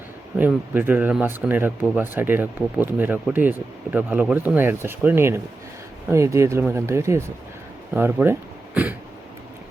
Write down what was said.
আমি ভিডিওটা মাঝখানে রাখবো বা সাইডে রাখবো, প্রথমে রাখবো, ঠিক আছে। এটা ভালো করে তোমরা অ্যাডজাস্ট করে নিয়ে নেবে। আমি দিয়ে দিলাম এখান থেকে, ঠিক আছে। নেওয়ার পরে।